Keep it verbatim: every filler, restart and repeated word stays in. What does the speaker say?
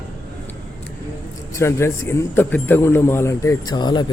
చూడండి ఫ్రెండ్స్, ఎంత పెద్దగా ఉందో మాల్ అంటే చాలా.